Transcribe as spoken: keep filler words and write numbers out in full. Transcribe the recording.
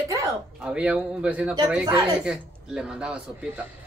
Creo. Había un, un vecino por ahí que dije que le mandaba sopita.